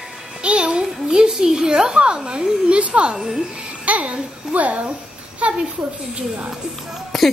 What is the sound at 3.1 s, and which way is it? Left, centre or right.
Speech, centre.